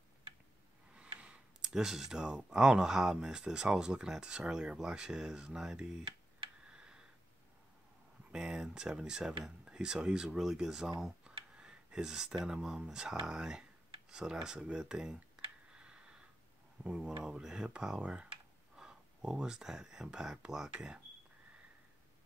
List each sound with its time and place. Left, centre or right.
0.9 s a sound: centre
1.7 s speech: centre
6.7 s tick: centre
8.3 s speech: centre
11.2 s a sound: centre
12.4 s speech: centre
15.7 s tick: centre
17.0 s speech: centre